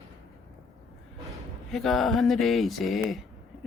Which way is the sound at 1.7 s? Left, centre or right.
Centre.